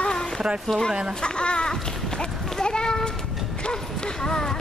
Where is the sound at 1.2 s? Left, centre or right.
Left.